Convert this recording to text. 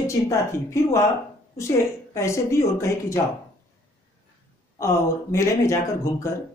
चिंता थी। फिर वह उसे पैसे दी और कहे कि जाओ और मेले में जाकर घूमकर।